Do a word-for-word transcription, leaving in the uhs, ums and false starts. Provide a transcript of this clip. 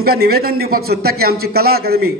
तुमकां निवेदन दिवपाक सोदता की आमची कला अकादमी.